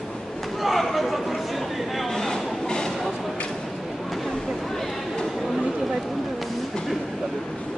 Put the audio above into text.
Nicht so weit runter.